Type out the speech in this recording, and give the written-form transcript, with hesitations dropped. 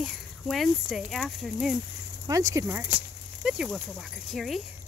Wednesday afternoon Munchkin March with your Woofer Walker Kiri.